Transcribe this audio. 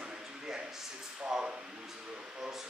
When I do that, he sits taller, he moves a little closer.